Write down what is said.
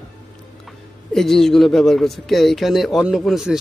এই জিনিসগুলো ব্যবহার করছে। কে এখানে অন্য কোনো।